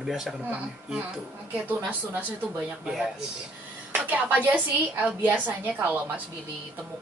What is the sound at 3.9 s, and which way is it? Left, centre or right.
A woman's voice, right.